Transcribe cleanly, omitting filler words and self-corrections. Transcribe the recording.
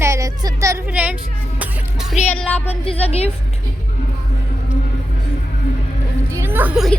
तर फ्रेंड्स, प्रियलला आपण तिचं गिफ्ट.